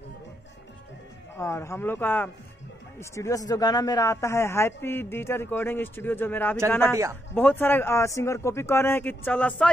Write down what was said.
और हम लोग का स्टूडियो से जो गाना मेरा आता है happy digital recording studio, जो मेरा अभी गाना बहुत सारा सिंगर कॉपी कर रहे हैं कि चल।